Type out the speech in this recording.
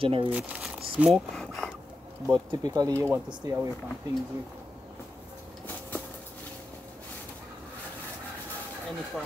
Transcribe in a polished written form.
Generate smoke, but typically you want to stay away from things with any form.